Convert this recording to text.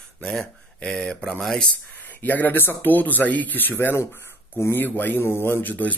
né? Para mais. E agradeço a todos aí que estiveram comigo aí no ano de